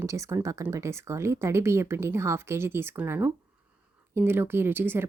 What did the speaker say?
చేసుకొని పక్కన పెట్టేసుకోవాలి. తడి బియ్య పిండిని హాఫ్ కేజీ తీసుకున్నాను. ఇందులోకి రుచికి.